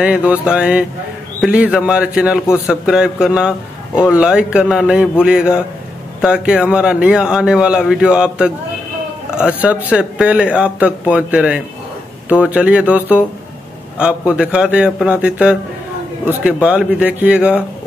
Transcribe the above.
नए दोस्त आए हैं, प्लीज़ हमारे चैनल को सब्सक्राइब करना और लाइक करना नहीं भूलिएगा, ताकि हमारा नया आने वाला वीडियो आप तक सबसे पहले आप तक पहुंचते रहें। तो चलिए दोस्तों, आपको दिखाते हैं अपना तीतर, उसके बाल भी देखिएगा।